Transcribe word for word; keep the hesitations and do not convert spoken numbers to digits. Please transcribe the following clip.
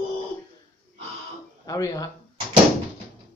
Hurry up.